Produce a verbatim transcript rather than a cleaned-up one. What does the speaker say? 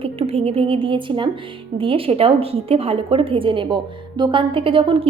একটু ভেঙে ভেঙে দিয়েছিলাম, দিয়ে সেটাও ঘিতে ভালো করে ভেজে নেব। দোকান থেকে যখন।